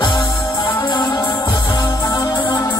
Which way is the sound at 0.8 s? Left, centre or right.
Left.